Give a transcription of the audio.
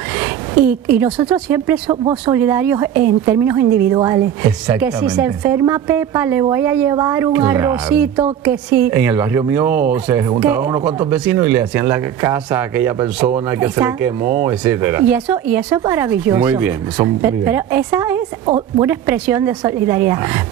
Y nosotros siempre somos solidarios en términos individuales. Que si se enferma Pepa, le voy a llevar un arrocito, que si... En el barrio mío se juntaban unos cuantos vecinos y le hacían la casa a aquella persona que se le quemó, etcétera. Y eso es maravilloso. Muy bien. Pero esa es una expresión de solidaridad.